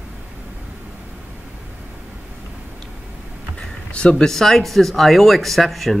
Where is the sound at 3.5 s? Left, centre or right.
Left.